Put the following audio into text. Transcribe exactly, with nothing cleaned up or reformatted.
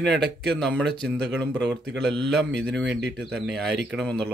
ഇതിനിടയ്ക്ക് നമ്മുടെ ചിന്തകളും പ്രവൃത്തികളെല്ലാം ഇതിനു വേണ്ടിയിട്ട് തന്നെ ആയിരിക്കണമെന്നുള്ള.